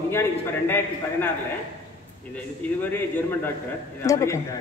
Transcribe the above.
விஞ்ஞானி இப்போ 2016 இது ஒரு ஜெர்மன் டாக்டர், இது அமெரிக்கன்.